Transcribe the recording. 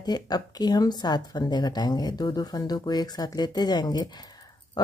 अब की हम 7 फंदे घटाएंगे, दो दो फंदों को एक साथ लेते जाएंगे।